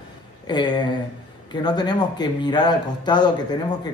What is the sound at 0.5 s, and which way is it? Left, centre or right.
Speech, centre.